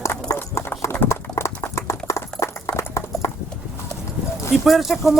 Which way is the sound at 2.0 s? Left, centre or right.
Left.